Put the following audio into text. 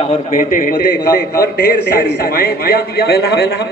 और बेटे को देखा और ढेर सारी दुआएं दिया।